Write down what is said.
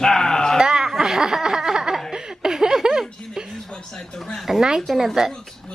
A knife and a book.